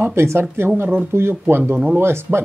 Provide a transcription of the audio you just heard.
A pensar que es un error tuyo cuando no lo es. Bueno,